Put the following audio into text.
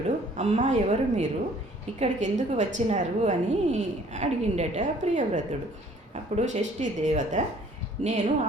అమ్మా, ఎవరు మీరు, ఇక్కడికి ఎందుకు వచ్చినారు అని అడిగిండట ప్రియవ్రతుడు. అప్పుడు షష్ఠీ దేవత, నేను